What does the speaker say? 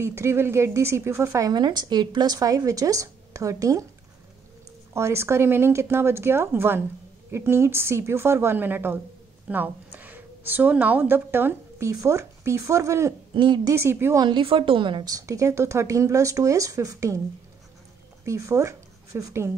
P3 will get the CPU for 5 minutes, 8 plus 5 which is 13, और इसका remaining कितना बच गया? 1. It needs CPU for 1 minute all now. So now the turn P4. P4 will need the CPU only for 2 minutes. ठीक है, तो 13 plus 2 is 15. P4 15.